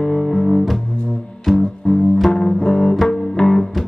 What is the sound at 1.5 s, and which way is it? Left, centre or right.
Music, centre.